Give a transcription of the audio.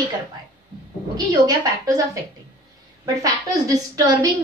कर पाए। ओके, ये हो गया factors affecting. But factors disturbing.